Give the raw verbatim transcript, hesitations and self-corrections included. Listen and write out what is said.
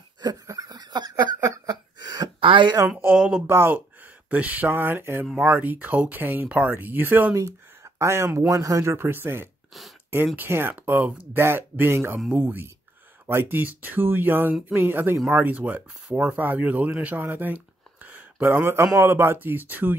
I am all about the Sean and Marty cocaine party. You feel me? I am one hundred percent in camp of that being a movie. Like these two young, I mean, I think Marty's what, four or five years older than Sean, I think. But I'm, I'm all about these two